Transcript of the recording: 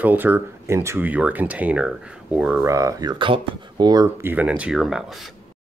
Filter into your container or your cup or even into your mouth.